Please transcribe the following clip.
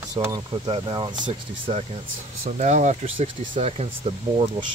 So I'm going to put that now on 60 seconds. So now after 60 seconds, the board will